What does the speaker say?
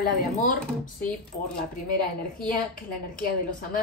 Habla de amor, ¿sí? Por la primera energía, que es la energía de los amantes.